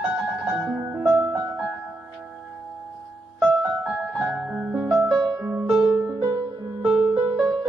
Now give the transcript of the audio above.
(no speech)